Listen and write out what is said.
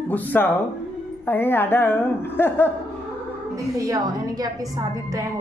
गुस्सा हो, अरे आडा हो। दिखैया हो, यानी कि आपकी शादी तय हो।